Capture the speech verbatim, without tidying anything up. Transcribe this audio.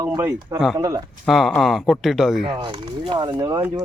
ആകുമ്പോഴേ ഇറക്കണ്ടല്ലോ. ആ ആ കൊട്ടിയിട്ടാ മതി. ആ, ഈ നാലഞ്ചോ അഞ്ചു.